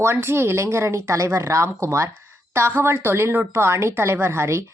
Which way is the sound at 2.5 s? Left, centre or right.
Right.